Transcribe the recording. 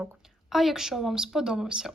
А якщо вам сподобався